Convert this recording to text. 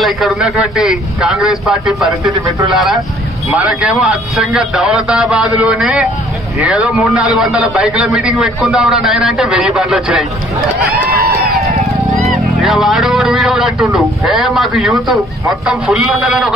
ఇక్కడ ఉన్నటువంటి కాంగ్రెస్ పార్టీ పరిస్థితి మిత్రులారా, మనకేమో అచ్చంగా దౌలతాబాద్ లోనే ఏదో 300-400 బైకుల మీటింగ్ పెట్టుకుందాం రా నాయన అంటే 1000 బండ్లు వచ్చినాయి. ఇక వాడు వీడు అంటుండు, ఏ మాకు యూత్ మొత్తం ఫుల్ ఉన్నదని.